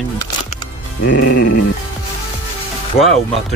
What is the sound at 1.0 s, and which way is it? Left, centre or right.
Music, left.